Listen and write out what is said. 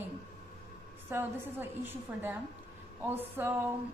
So this is an issue for them. Also,